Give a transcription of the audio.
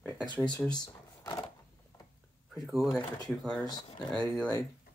X-Racers. Pretty cool. I got for two cars that I really like.